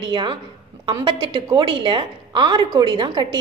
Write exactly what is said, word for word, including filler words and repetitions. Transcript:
ஐம்பத்தெட்டு கோடியில் ஆறு கோடி தான் கட்டி.